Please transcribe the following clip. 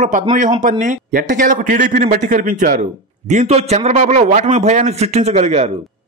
పద్మవ్యూహం పన్ని ఎట్టకేలకు టీడీపీని మట్టి కరిపించారు. దీంతో చంద్రబాబులో ఓటమి భయాన్ని సృష్టించగలిగారు.